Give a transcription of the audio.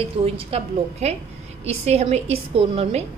2 inch का block है, इसे हमें इस कॉर्नर में